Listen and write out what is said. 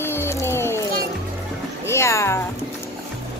Ini. Iya.